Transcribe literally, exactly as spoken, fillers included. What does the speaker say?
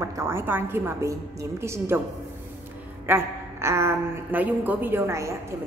Bạch cầu ái toan khi mà bị nhiễm ký sinh trùng. Rồi, à, nội dung của video này á, thì mình.